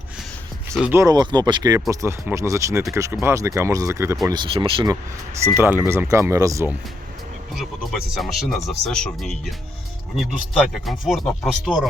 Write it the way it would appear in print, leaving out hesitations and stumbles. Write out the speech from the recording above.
Все здорово, кнопочка є, просто можна зачинити кришку багажника, а можна закрити повністю всю машину з центральними замками разом. Мені дуже подобається ця машина за все, що в ній є. В ній достатньо комфортно, просторо.